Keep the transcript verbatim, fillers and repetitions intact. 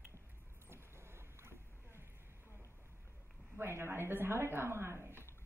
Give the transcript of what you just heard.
Bueno, vale, entonces ahora qué vamos a ver.